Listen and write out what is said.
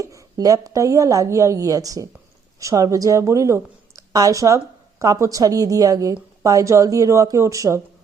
ল্যাপটাইয়া লাগিয়া গিয়াছে। সর্বজয়া বলিল, আয় সব, কাপড় ছাড়িয়ে দিয়ে আগে, পায়ে জল দিয়ে রোয়াকে ওঠ সব।